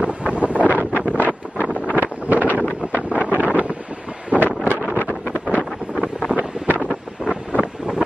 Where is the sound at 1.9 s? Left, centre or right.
Right.